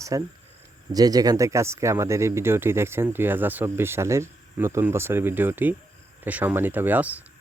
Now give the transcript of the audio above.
আছেন? যে যেখান থেকে আজকে আমাদের এই ভিডিওটি দেখছেন, 2024 সালের নতুন বছরের ভিডিওটি, তো সম্মানিত ভিউয়ার্স।